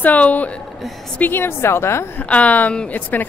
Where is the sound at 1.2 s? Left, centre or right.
Left.